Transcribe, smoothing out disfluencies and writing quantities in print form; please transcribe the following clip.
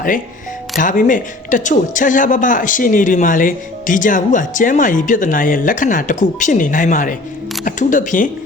တယ်။ဒါပေမဲ့တချို့ချာချာပပအခြေအနေတွေမှာလည်းဒီကြာဘူးကကျန်းမာရေးပြဿနာရဲ့လက္ခဏာတစ်ခုဖြစ်နေနိုင်ပါတယ်။အထူးသဖြင့်